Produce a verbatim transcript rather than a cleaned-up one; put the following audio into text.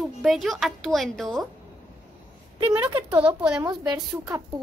Su bello atuendo. Primero que todo podemos ver su capucha.